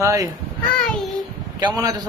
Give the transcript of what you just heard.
High. High. কেমন আছো?